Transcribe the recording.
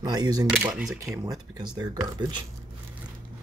I'm not using the buttons it came with because they're garbage.